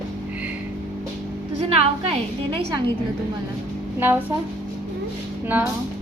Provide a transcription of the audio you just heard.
तुझे नाव काय ते नाही सांगितलं तुम्हाला. नाव सांग, नाव.